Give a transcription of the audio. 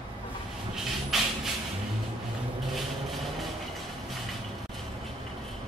(no speech)